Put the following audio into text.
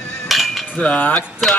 Так.